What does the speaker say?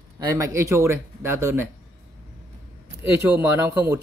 Đây mạch Echo đây, Dalton này. Echo M5019.